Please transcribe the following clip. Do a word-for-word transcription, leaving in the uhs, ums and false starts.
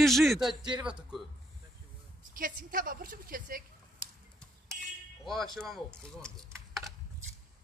Лежит. Это дерево такое. Кесинг таба бир кесек. О, вообще вам.